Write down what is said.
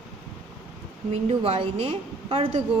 મીંડું વાળીને અર્ધગોળ.